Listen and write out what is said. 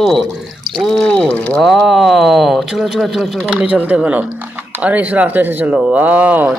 ओ वाह, चलो चलो चलो चलो, तुम भी चलते बनो। अरे इस रास्ते से चलो। वाह।